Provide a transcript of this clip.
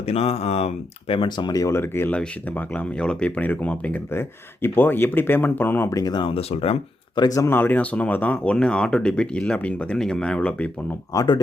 பார்த்தீங்கன்னா payment summary எவ்வளோ இருக்குது, எல்லா விஷயத்தையும் பார்க்கலாம், எவ்வளோ பே பண்ணியிருக்கோம் அப்படிங்கிறது. இப்போது எப்படி பேமெண்ட் பண்ணணும் அப்படிங்கிறத நான் வந்து சொல்கிறேன். For example, already நான் சொன்ன மாதிரி தான், ஒன்று ஆட்டோ டெபிட், இல்லை அப்படின்னு பார்த்தீங்கன்னா நீங்கள் மேனுவலாக பே பண்ணணும். ஆட்டோ.